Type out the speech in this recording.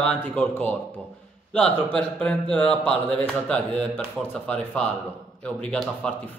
Avanti col corpo. L'altro per prendere la palla deve saltare, deve per forza fare fallo, è obbligato a farti.